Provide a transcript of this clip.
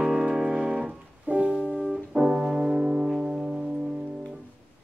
(no speech)